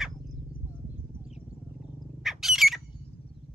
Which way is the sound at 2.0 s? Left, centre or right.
Centre.